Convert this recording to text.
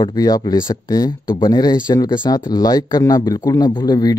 भी आप ले सकते हैं। तो बने रहे इस चैनल के साथ, लाइक करना बिल्कुल ना भूलें वीडियो।